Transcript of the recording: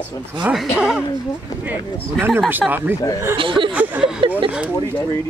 Huh? Well, that never stopped me. 43.